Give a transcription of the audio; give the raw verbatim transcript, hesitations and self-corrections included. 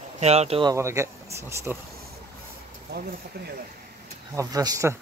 Yeah, I do. I want to get some stuff. I'm gonna fucking hear that. I've just.